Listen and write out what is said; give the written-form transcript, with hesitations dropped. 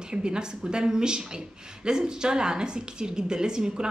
تحبي نفسك، وده مش عيب. لازم تشتغلي على نفسك كتير جدا، لازم يكون.